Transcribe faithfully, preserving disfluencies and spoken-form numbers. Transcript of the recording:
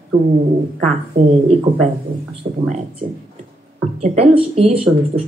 του κάθε οικοπέδου, ας το πούμε έτσι. Και τέλος, η είσοδος του.